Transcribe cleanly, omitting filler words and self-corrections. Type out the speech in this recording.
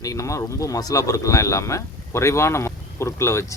இன்றைக்கி நம்ம ரொம்ப மசாலா பொருட்கள்லாம் இல்லாமல் குறைவான பொருட்களை வச்சு.